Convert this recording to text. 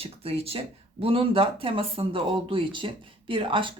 Çıktığı için, bunun da temasında olduğu için bir aşk.